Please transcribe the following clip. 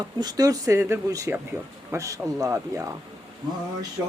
64 senedir bu işi yapıyor. Maşallah abi ya. Maşallah.